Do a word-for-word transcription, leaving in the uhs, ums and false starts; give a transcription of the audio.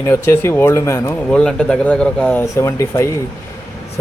ఈయన వచ్చేసి old man. Old అంటే దగ్గర దగ్గర ఒక సెవెంటీ ఫైవ్.